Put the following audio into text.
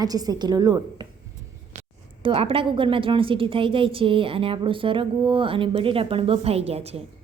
આ છે શેકેલો લોટ. તો આપણા કુકરમાં 3 સીટી થઈ ગઈ છે અને આપણો સરગવો અને બટેટા પણ બફાઈ ગયા છે.